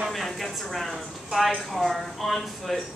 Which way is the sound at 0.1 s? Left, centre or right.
Centre.